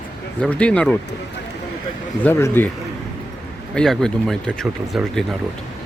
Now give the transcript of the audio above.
Завжди народ тут. Завжди. А як ви думаєте, що тут завжди народ?